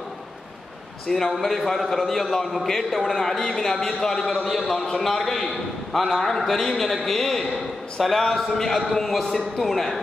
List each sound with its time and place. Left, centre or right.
1.1 s a man's voice: centre